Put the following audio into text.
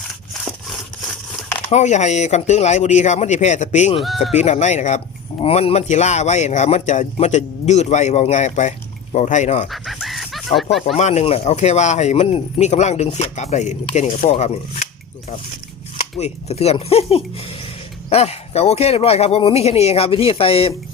เฮาอย่าให้กันตึงหลายบ่ดีครับ มันสิแพ้สปริงสปริงด้านในนะครับ มันสิล่าไว้นะครับ มันจะยืดไว้เว้าง่ายไปเว้าไทยเนาะ เอาพอประมาณหนึงน่ะเอาแค่ว่าให้มันมีกำลังดึงเสียกกลับได้แค่นี้ก็พอครับนี่ นี่ครับ อุ้ยสะเทือน อ่ะก็โอเคเรียบร้อยครับผมก็มีแค่นี้เองครับ วิธีใส่